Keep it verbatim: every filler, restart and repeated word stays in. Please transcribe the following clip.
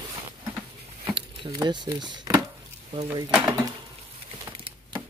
So this is what we're using.